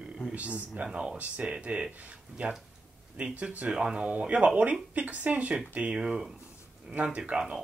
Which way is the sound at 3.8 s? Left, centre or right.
Centre.